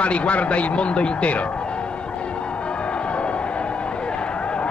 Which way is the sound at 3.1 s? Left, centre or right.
Left.